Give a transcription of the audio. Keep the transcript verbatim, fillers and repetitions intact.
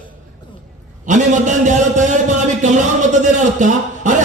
आम्ही मतदान द्यायला तयार आहे, पण आम्ही कमळावर मत देणार का? अरे.